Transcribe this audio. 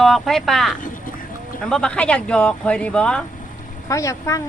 อกไผป้า มันบ่ บ่ใครอยากหยอกข่อยนี่บ่ เขาอยากฟัง